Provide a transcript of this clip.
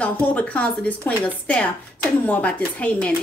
On hold because of this Queen of Staff. Tell me more about this Hangman.